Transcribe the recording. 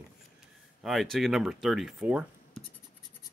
All right, ticket number 34.